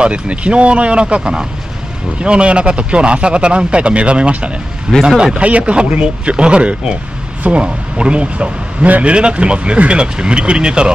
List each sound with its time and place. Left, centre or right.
0.0 s a man's voice: right
4.9 s speech: right
5.4 s a man's voice: right